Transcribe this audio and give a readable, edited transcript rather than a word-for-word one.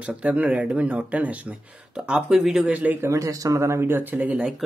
सकते हैं अपने Redmi Note 10s में। तो आपको ये वीडियो कैसी लगी कमेंट सेक्शन में बताना, वीडियो अच्छी लगी लाइक।